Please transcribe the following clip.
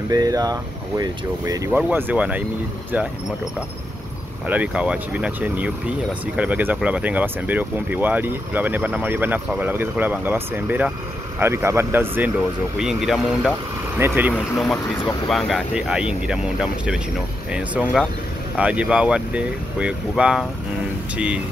Embeera bwetyo bweri. Waliwo azze wano ayimirizza emmotoka, alabika wa kibiina kya NUP. Abasirikale bageza kulaba ate nga basembera okumpi waali. Tulaba ne bannamawulire bannaffe abalala bageza kulaba nga basembera. Alabika abadde azze ndowooza okuyingira munda, naye teri muntu n'omu akkirizibwa kubanga ate ayingira munda mu kitebe kino. Ensonga gye bawadde kwe kuba nti.